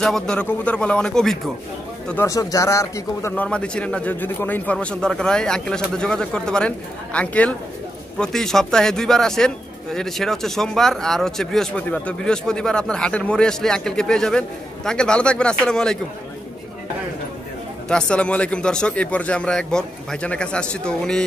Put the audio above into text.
যাবত ধরে কবুতর বলে অনেক অভিজ্ঞ। তো দর্শক যারা আর কি কবুতর নর্মাদি চিনেন না, যদি কোনো ইনফরমেশন দরকার হয় আঙ্কেলের সাথে যোগাযোগ করতে পারেন। আঙ্কেল প্রতি সপ্তাহে দুইবার আসেন, সেটা হচ্ছে সোমবার আর হচ্ছে বৃহস্পতিবার। তো বৃহস্পতিবার আপনার হাটের মোড়ে আসলে আঙ্কেলকে পেয়ে যাবেন। তো আঙ্কেল ভালো থাকবেন, আসসালামু আলাইকুম। তো আসসালামু আলাইকুম দর্শক, এই পর্যায়ে আমরা এক বড় ভাইজানের কাছে আসছি। তো উনি